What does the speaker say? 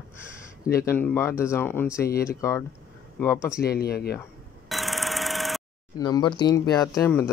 लेकिन बाद उनसे ये रिकॉर्ड वापस ले लिया गया। नंबर 3 पे आते हैं।